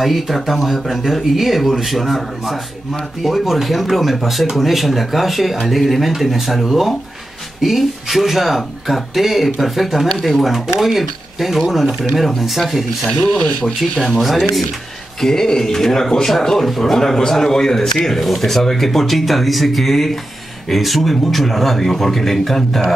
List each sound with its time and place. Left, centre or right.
0.0 s speech: centre
13.4 s speech: left
13.7 s speech: centre